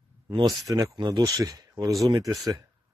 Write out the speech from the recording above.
Nosite nekog na duši, urazumite se.